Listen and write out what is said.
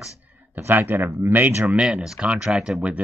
The fact that a major mint is contracted with